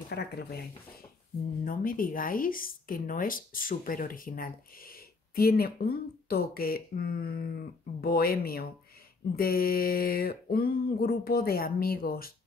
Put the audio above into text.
Para que lo veáis. No me digáis que no es súper original. Tiene un toque bohemio de un grupo de amigos.